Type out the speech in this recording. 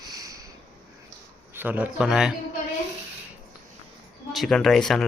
Salad पण आहे. Chicken rice आणलं.